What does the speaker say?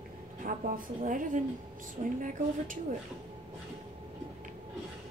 Hop off the ladder, then swing back over to it.